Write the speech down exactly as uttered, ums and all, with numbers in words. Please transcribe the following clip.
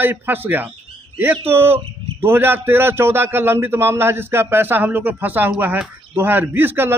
फंस गया। एक तो दो हज़ार तेरह चौदह का लंबित मामला है जिसका पैसा हम लोग को फंसा हुआ है, दो हज़ार बीस का।